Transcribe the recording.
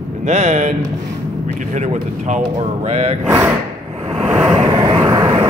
And then we can hit it with a towel or a rag.